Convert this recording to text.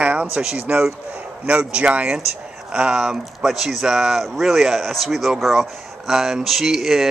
Pounds, so she's no giant, but she's really a sweet little girl. She